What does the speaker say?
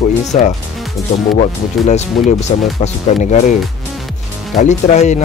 Insa untuk membuat kemunculan semula bersama pasukan negara. Kali terakhir.